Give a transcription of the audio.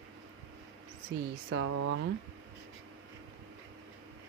42